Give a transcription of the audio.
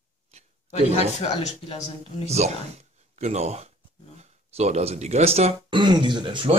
Weil die halt für alle Spieler sind und nicht nur für einen. Genau. So, da sind die Geister. Die sind entfleucht.